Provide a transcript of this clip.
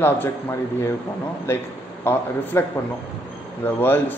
Object மாதிரி behave பண்ணும், like reflect பண்ணும் இந்த வேர்ல்டு.